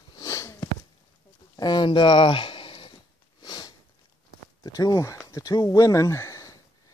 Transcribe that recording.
And the two women.